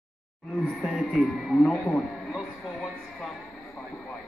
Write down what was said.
Blue 30, knock on. Lost forward scrum, 5 wide.